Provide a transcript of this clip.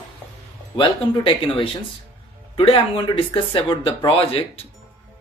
Welcome to Tech Innovations. Today I am going to discuss about the project.